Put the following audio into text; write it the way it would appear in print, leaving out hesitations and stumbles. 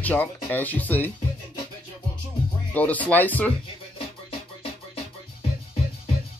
Chunk, as you see. Go to slicer.